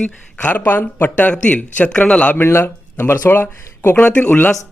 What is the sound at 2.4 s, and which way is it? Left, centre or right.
Speech, left.